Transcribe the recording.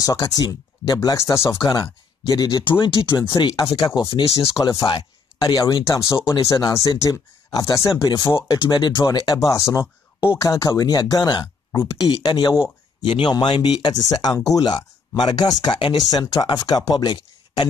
Soccer team, the Black Stars of Ghana, yɛde the 2023 Africa Cup of Nations qualify ɛde awentam so. One sɛ nanse ntem after sɛ mpanimfoɔ atumi de draw no ɛbaa so no, ɔkanka w'ani a Ghana Group E ɛne yɛwɔ yɛne ɔman bi ɛte sɛ Angola, Madagascar ɛne Central Africa Republic.